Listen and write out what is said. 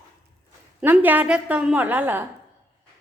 น้ำยาได้เติมหมดแล้วเหรอ?